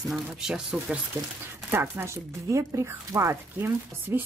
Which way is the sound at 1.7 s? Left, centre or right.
Right.